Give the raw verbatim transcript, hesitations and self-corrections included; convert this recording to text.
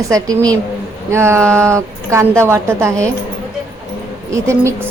साठी मी कांदा वाटत आहे. इथे मिक्स.